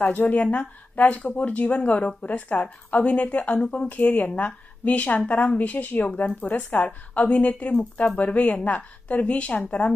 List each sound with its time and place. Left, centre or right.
0.0 s a woman's voice: left
0.5 s a woman's voice: left